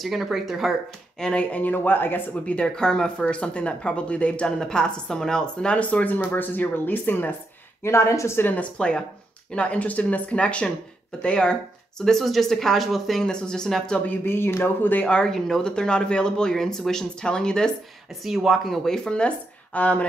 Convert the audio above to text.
You're going to break their heart. And you know what? I guess it would be their karma for something that probably they've done in the past to someone else. The Nine of Swords in reverse is you're releasing this. You're not interested in this playa. You're not interested in this connection, but they are. So this was just a casual thing. This was just an FWB. You know who they are. You know that they're not available. Your intuition's telling you this. I see you walking away from this. And